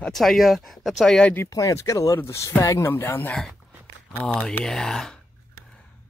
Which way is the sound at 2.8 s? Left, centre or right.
Left.